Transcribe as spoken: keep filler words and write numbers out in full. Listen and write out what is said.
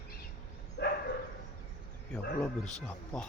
எவ்வளோ பெருசு அப்பா.